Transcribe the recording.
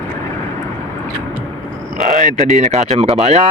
Ay, tadi na kacang, mga kabayan.